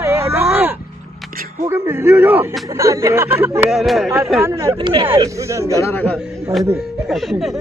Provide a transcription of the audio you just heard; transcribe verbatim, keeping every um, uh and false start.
કોકે મેલ્યું છો. હસવાનું નતું યાર.